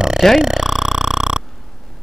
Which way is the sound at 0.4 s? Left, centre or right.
Centre.